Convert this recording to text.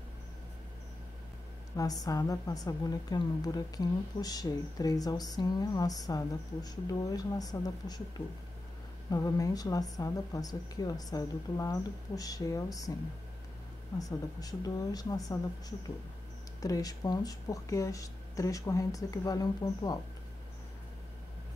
Laçada, passa a agulha aqui no buraquinho, puxei 3 alcinhas, laçada, puxo 2, laçada, puxo tudo. Novamente, laçada, passo aqui, ó, saio do outro lado, puxei a alcinha. Laçada, puxo 2, laçada, puxo tudo. 3 pontos, porque as 3 correntes equivalem a um ponto alto.